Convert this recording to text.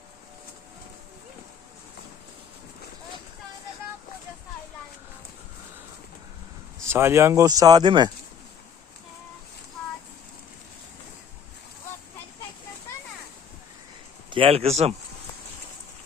Bir tane daha koca salyangoz. Salyangoz sağ değil mi? Bak, beklesene. Gel kızım.